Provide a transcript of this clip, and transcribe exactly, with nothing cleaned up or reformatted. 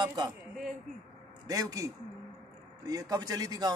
आपका? देवकी। देवकी। तो ये कब चली थी गांव?